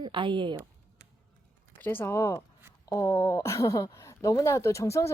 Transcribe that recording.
아이예요. 그래서 너무나도 정성스럽게.